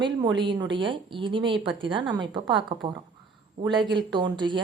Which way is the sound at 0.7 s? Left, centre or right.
Right.